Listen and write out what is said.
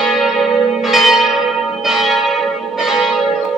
(no speech)